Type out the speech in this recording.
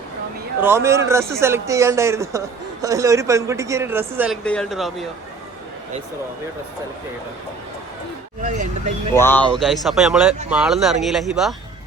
Romeo ഒരു dress select ചെയ്യാണ്ടായിരുന്നു. അതിൽ ഒരു പെൺകുട്ടിക്ക് ഒരു ഡ്രസ്സ് സെലക്ട് ചെയ്യാണ്ട് Romeo. Guys, Romeo dress select ചെയ്യട്ടോ. വാവ് ഗൈസ്, അപ്പൊ നമ്മള് മാളിന്ന് ഇറങ്ങിയില്ല ഹിബ.